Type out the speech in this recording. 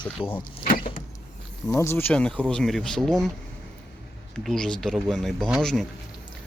Того. Надзвичайних розмірів салон, дуже здоровенний багажник.